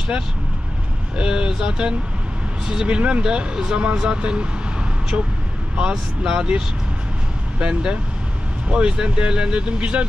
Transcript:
Zaten sizi bilmem de zaman zaten çok az, nadir bende. O yüzden değerlendirdim. Güzel.